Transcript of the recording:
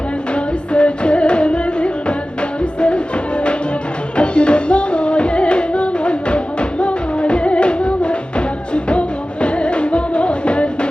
Ben yarı seçemedim, ben yarı seçemedim. Gülüm nanay nanay, Orhan'ım nanay nanay. Gel çıkalım eyvana gel.